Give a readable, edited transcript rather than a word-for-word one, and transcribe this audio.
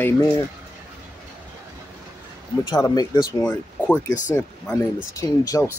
Amen. I'm going to try to make this one quick and simple. My name is King Joseph.